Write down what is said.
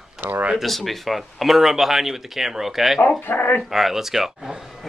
All right, this will be fun. I'm going to run behind you with the camera, okay? Okay. All right, let's go.